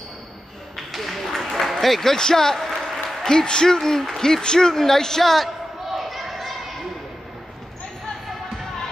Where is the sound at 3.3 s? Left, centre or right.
Centre.